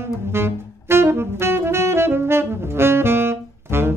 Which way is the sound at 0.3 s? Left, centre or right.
Right.